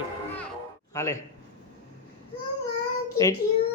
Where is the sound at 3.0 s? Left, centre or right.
Centre.